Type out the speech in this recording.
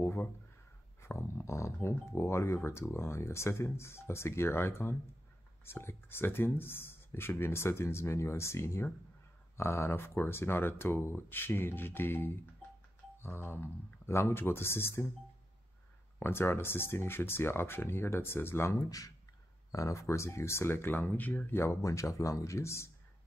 Over from home, go all the way over to your settings. That's the gear icon. Select settings. It should be in the settings menu as seen here. And of course, in order to change the language, go to system. Once you're on the system, you should see an option here that says language. And of course, if you select language here, you have a bunch of languages.